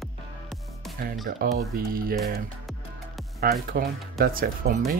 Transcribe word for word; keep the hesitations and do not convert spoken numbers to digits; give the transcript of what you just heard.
and all the uh, icon. That's it from me.